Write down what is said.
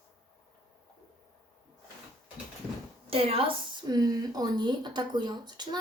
Teraz oni atakują. Zaczynają.